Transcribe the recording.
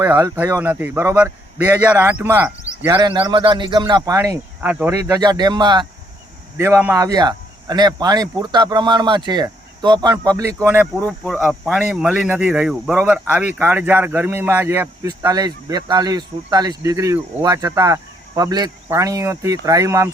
હલ થયો નથી, બરોબર. 2008માં જ્યારે નર્મદા નિગમના પાણી આ ધોળીધજા ડેમમાં દેવામાં આવ્યા અને પાણી પૂરતા પ્રમાણમાં છે, તો પણ પબ્લિકોને પૂરું પાણી મળી નથી રહ્યું, બરોબર. આવી કાળઝાળ ગરમીમાં જે 45, 42, 47 ડિગ્રી હોવા છતાં પબ્લિક પાણીથી ત્રાહિમામ.